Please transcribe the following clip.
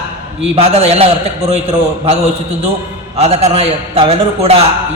ಈ ಭಾಗದ ಎಲ್ಲ ಅರ್ಚಕ ಪುರೋಹಿತರು ಭಾಗವಹಿಸುತ್ತಿದ್ದು, ಆದ ಕಾರಣ ತಾವೆಲ್ಲರೂ ಕೂಡ.